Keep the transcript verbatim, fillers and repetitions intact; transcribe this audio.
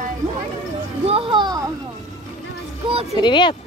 Привет!